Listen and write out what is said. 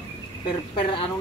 Per anu.